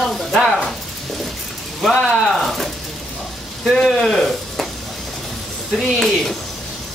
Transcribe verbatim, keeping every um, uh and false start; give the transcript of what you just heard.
Down. One, two, three.